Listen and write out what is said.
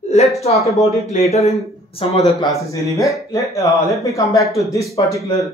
Let's talk about it later in some other classes anyway. Let me come back to this particular